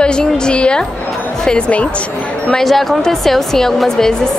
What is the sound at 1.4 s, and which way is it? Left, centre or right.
Music, centre.